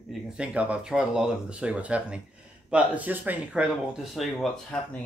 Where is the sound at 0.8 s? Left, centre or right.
Centre; by 3.3 s right.